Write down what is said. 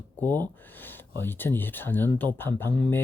고 2024년도 판 박매.